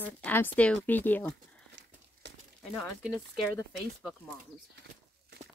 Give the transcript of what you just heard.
I'm still video. I know, I was gonna scare the Facebook moms.